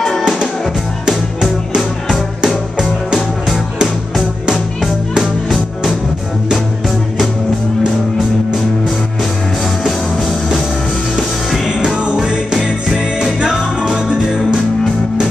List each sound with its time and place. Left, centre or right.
2.4 s music: centre
9.8 s music: centre
11.8 s music: right